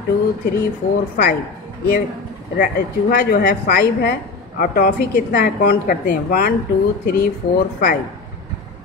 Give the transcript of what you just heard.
2 3 4 5। ये चूहा जो है 5 है और टॉफ़ी कितना है काउंट करते हैं, 1 2 3 4 5।